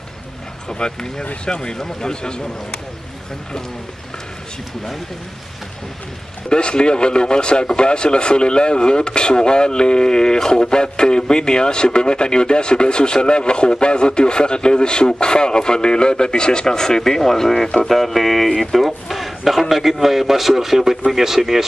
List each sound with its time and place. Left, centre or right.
0.7 s speech: left
6.5 s a man's voice: left; by 21.6 s centre